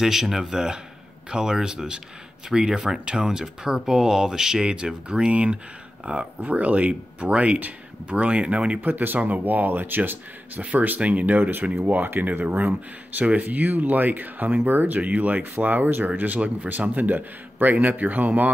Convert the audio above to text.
Of the colors, those three different tones of purple, all the shades of green, really bright, brilliant. Now when you put this on the wall, it just is the first thing you notice when you walk into the room. So if you like hummingbirds or you like flowers or are just looking for something to brighten up your home